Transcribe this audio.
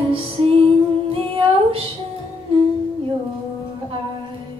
I've seen the ocean in your eyes.